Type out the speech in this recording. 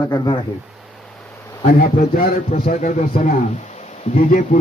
करणार आहे. आणि हा प्रचार प्रसार करत असताना जे जे.